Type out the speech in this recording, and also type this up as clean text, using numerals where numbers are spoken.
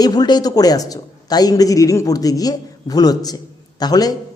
এই ভুলটাই তো করে আসছো, তাই ইংরেজি রিডিং পড়তে গিয়ে ভুল হচ্ছে। তাহলে।